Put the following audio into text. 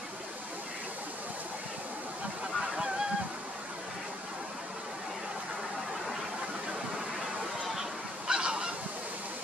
(no speech)